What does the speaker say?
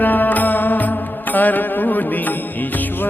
अर्पुनी ईश्वर.